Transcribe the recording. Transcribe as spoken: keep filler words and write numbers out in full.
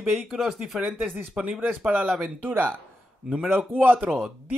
Vehículos diferentes disponibles para la aventura. Número cuatro.